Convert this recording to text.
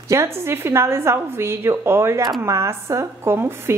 E antes de finalizar o vídeo, olha a massa como fica.